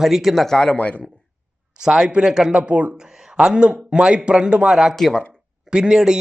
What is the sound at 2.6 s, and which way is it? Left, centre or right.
Speech, right.